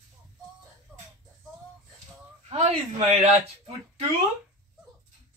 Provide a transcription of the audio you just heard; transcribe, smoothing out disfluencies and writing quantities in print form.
How is my Rajputtu?